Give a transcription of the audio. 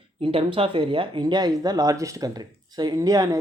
In terms of area, India is the largest country. So India అనేది.